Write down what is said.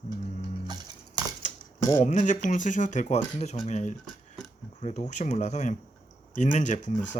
뭐 없는 제품을 쓰셔도 될 것 같은데 저는 그냥 그래도 혹시 몰라서 그냥 있는 제품을.